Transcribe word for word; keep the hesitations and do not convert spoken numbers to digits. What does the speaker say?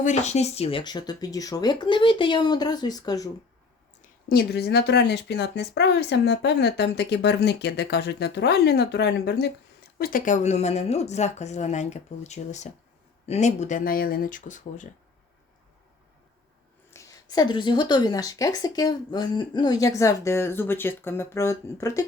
Новорічний стіл, якщо то підійшов. Як не вийде, я вам одразу і скажу. Ні, друзі, натуральний шпінат не справився. Напевне, там такі барвники, де кажуть натуральний, натуральний барвник. Ось таке воно у мене, ну, злегка зелененьке вийшло. Не буде на ялиночку схоже. Все, друзі, готові наші кексики. Ну, як завжди, зубочистками протикую.